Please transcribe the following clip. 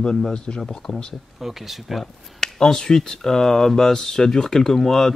Bonne base déjà pour commencer. Ok, super. Ouais. Ensuite, bah, ça dure quelques mois.